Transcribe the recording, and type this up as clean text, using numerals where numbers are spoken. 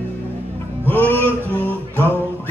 Portugal.